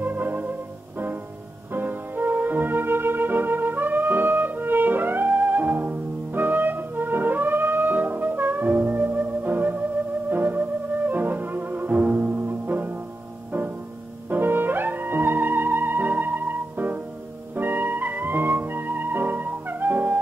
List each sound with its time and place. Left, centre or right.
0.0 s music: right
1.7 s music: right
14.3 s music: right